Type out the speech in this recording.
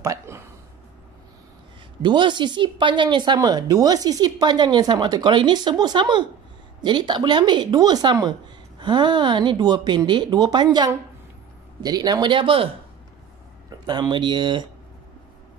Dua sisi panjang yang sama. Dua sisi panjang yang sama. Kalau ini semua sama. Jadi tak boleh ambil. Dua sama. Ha, ni dua pendek, dua panjang. Jadi nama dia apa? Nama dia.